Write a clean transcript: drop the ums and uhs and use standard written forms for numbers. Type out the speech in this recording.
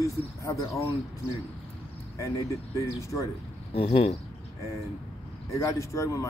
Used to have their own community, and they destroyed it. And it got destroyed when my